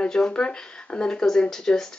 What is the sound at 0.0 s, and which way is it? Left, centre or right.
Speech, left.